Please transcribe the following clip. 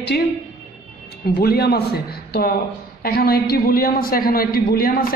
একটি ভলিউম আছে, তো এখানে একটি ভলিউম আছে, এখানে একটি ভলিউম আছে।